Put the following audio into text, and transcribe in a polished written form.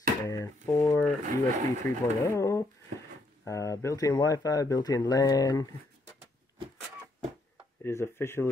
And 4 USB 3.0, built-in Wi-Fi, built-in LAN. It is officially